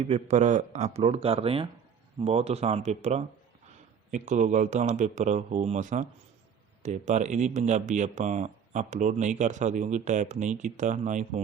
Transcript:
پیپر اپلوڈ کر رہے ہاں۔ بہت آسان پیپر آ، اک دو غلطیاں والا پیپر ہوؤ مساں تے، پر ایہدی پنجابی آپاں اپلوڈ نہیں کر سکدے کیونکہ ٹائپ نہیں کیتا، نہ ہی فون۔